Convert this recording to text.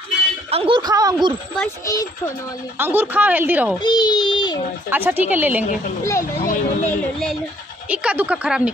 अंगूर खाओ, अंगूर। बस एक थो। अंगूर खाओ, हेल्दी रहो। अच्छा ठीक है, ले लेंगे। ले लो, ले लो, ले लो, ले लो। इक्का दुक्का खराब नहीं।